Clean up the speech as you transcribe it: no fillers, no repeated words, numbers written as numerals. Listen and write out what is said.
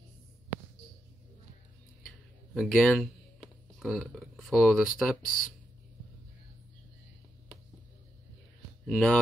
Again, follow the steps. Now